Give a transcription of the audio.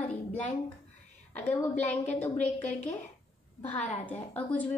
Blank, अगर वो blank है तो ब्रेक करके बाहर आ जाए और कुछ भी।